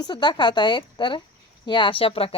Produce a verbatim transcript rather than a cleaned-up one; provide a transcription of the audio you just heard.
सुद्धा खात आहेत. तर या अशा प्रकारे.